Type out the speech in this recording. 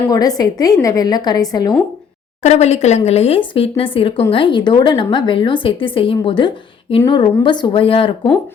கிழங்கோட சேர்த்து இந்த வெள்ளை கரைசலும் சக்கரவள்ளி கிழங்குலேயே ஸ்வீட்னஸ் இருக்குங்க. இதோடு நம்ம வெல்லம் சேர்த்து செய்யும்போது இன்னும் ரொம்ப சுவையாக இருக்கும்.